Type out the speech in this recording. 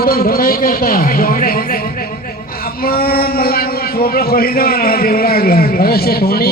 ધંધો નહીં કરતા. આમાં મને લાગે છોકરો ખોઈ જવાના જેવું લાગે. હવે શેઠવાણી.